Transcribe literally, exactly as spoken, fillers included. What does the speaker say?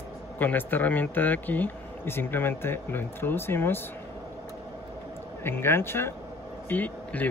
Con esta herramienta de aquí y simplemente lo introducimos, engancha y liberamos.